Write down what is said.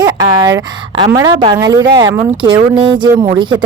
আর আমরা বাঙালিরা এমন কেউ নেই যে মুড়ি খেতে।